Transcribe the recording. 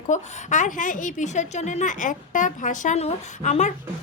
আর হ্যাঁ, এই বিসর্জনে না একটা ভাসানো আমার।